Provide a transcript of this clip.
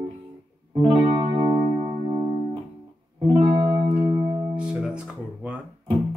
So that's chord 1.